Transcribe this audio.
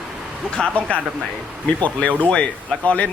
ลูกค้าต้องการแบบไหน มีปลดเร็วด้วย แล้วก็เล่น